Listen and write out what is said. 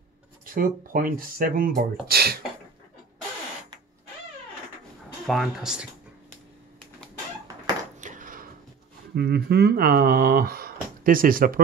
2.7 volt. Fantastic. This is the